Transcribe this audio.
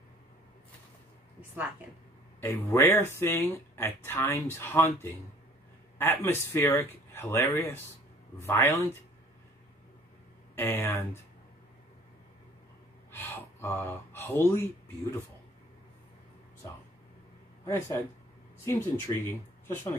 You're slacking. A rare thing, at times haunting, atmospheric, hilarious, violent, and wholly beautiful. So, like I said, seems intriguing just from the